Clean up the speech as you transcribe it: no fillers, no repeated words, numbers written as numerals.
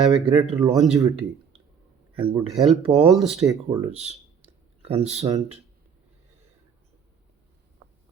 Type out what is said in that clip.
Have a greater longevity and would help all the stakeholders concerned.